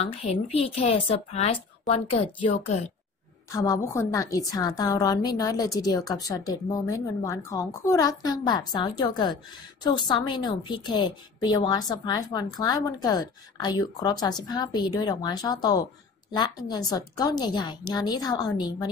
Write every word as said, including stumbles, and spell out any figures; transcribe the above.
เห็น พี เค เซอร์ไพรส์วันเกิดโยเกิร์ต ทำเอาผู้คนต่างอิจฉาตาร้อนไม่น้อยเลยทีเดียวกับช็อตเด็ดโมเมนต์หวานๆของคู่รักนางแบบสาวโยเกิร์ต ถูกสามีหนุ่ม พี เค ปิยวัฒน์เซอร์ไพรส์วันคล้ายวันเกิด อายุครบ สามสิบห้า ปีด้วยดอกไม้ช่อโต และเงินสดก้อนใหญ่ๆ งานนี้ทำเอาหนิงป